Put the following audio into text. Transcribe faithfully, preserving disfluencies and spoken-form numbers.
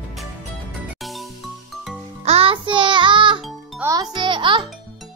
आ से आ। अ से अ।